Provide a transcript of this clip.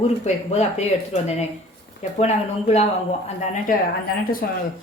ஊருக்கு போயிருக்கும்போது அப்படியே எடுத்துகிட்டு வந்தேனே. எப்போ நாங்கள் நொங்குலாம் வாங்குவோம். அந்த அண்ணன்ட்ட.